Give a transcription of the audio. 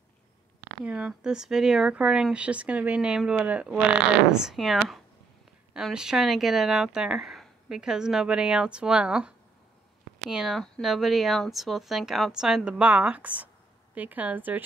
You know, this video recording is just going to be named what it is, you know. I'm just trying to get it out there because nobody else will. You know, nobody else will think outside the box because they're